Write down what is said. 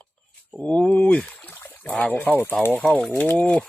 อุ้ย ปลาก็เข้าเต่าก็เข้าโอ้